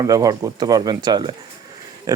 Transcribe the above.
ব্যবহার করতে পারবেন চাইলে।